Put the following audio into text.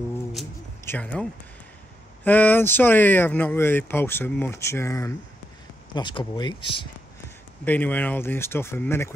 Channel. Sorry I've not really posted much last couple of weeks. Been away on holiday and stuff, and many.